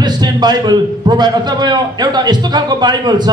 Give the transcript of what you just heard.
Christian Bible provide, अथवा यो एउटा यस्तो खालको बाइबल छ।